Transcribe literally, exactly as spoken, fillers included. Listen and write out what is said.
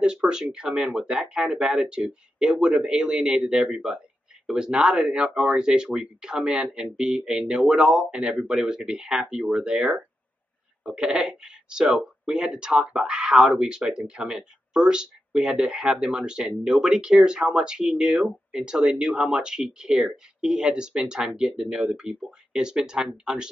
This person come in with that kind of attitude, it would have alienated everybody. It was not an organization where you could come in and be a know-it-all and everybody was gonna be happy you were there. Okay? So we had to talk about how do we expect them to come in. First, we had to have them understand nobody cares how much he knew until they knew how much he cared. He had to spend time getting to know the people. He had to spend time understanding.